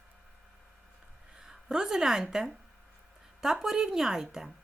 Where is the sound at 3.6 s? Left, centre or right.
Centre.